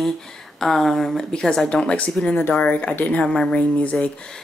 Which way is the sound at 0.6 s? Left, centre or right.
Centre.